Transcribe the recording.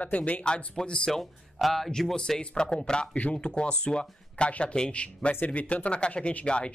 Também à disposição de vocês para comprar junto com a sua caixa quente. Vai servir tanto na caixa quente Garrett.